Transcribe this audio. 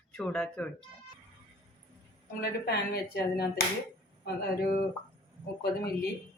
ചൂടാക്കി ഒഴിക്കാം. നമ്മളൊരു പാൻ വെച്ച് അതിനകത്തേക്ക് ഒരു 30 മില്ലി.